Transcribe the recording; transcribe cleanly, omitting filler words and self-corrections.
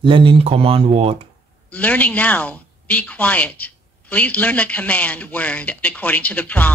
Learning command word. Learning now. Be quiet. Please learn the command word according to the prompt.